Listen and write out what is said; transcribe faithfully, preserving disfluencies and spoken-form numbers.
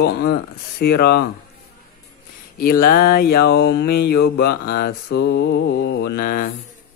Bu'sira ila yaumi yub'atsuna.